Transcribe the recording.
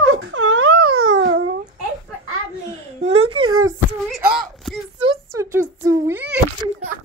Oh. It's for Adley. Look at her sweet. Oh, it's so such a sweet.